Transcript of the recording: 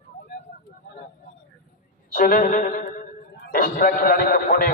चले एक्स्ट्रा खिलाड़ी को पुणे।